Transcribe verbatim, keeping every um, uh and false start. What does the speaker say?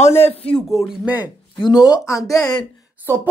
Only few go remain, you know, and then support.